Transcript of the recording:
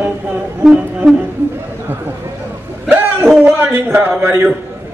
Nankuwanka inkabariyo.